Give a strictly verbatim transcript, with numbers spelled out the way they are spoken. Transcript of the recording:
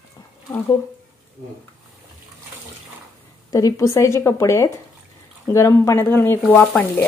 अहो तरी पुसायचे कपडे आहेत, गरम पाण्यात घालून एक वाफ आणली.